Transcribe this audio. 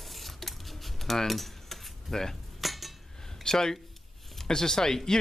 And there. So, as I say,